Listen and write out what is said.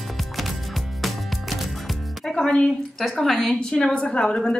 Hej kochani! Cześć kochani! Dzisiaj na włosach Laury będę